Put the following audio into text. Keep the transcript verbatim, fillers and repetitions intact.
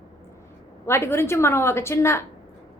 వాటి గురించి మనం ఒక చిన్న.